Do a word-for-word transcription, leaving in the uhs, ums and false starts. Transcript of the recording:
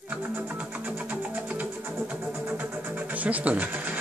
Все, что ли?